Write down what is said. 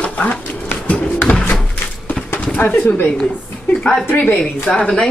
I have two babies. I have three babies. I have a 9.